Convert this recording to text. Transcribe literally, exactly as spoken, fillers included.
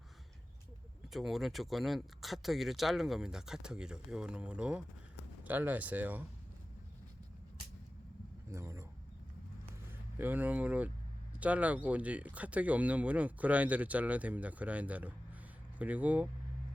조금 오른쪽 거는 카터기로 자른 겁니다. 카터기로 요 놈으로 잘라 했어요. 요 놈으로 요 놈으로 잘라고 이제 카터기 없는 분은 그라인더로 잘라도 됩니다. 그라인더로. 그리고.